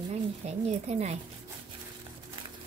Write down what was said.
Nó sẽ như thế này.